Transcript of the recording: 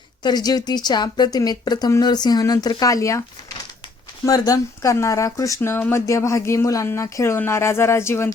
तर जिवतीच्या प्रतिमेत प्रथम नरसिंह, नंतर कालिया मर्दन करणारा कृष्ण, मध्यभागी मुलांना खेळवणारा जरा जिवंत.